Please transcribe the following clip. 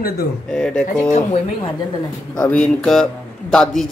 ये देखो, अभी इनका दादी।